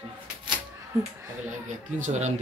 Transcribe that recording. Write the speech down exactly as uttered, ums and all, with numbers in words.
पगला गया, तीन सौ ग्राम।